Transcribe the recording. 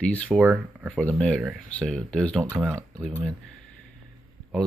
These four are for the motor, so those don't come out. Leave them in. All